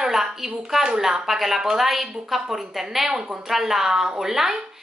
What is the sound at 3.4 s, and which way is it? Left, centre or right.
A woman's voice, centre.